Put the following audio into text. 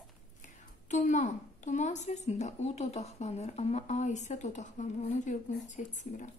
Duman. Duman sözündə U dodaqlanır, amma A isə dodaqlanmır. Ona görə bunu seçmirəm.